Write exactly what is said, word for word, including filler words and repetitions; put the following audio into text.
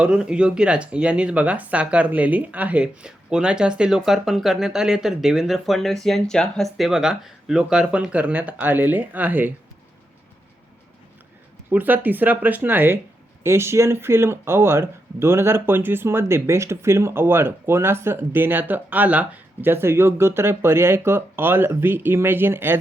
अरुण योगीराज यांनीच बघा साकारलेली आहे. कोणाच्या हस्ते लोकार्पण करण्यात आले? तर देवेंद्र फडणवीस यांच्या हस्ते बघा लोकार्पण करण्यात आलेले आहे. पुढचा तिसरा प्रश्न आहे, Asian film award दोन हजार पंचवीसमध्ये best film award कोणास देण्यात आला? ज्याचं योग्य उत्तर आहे पर्याय क, all we imagine as.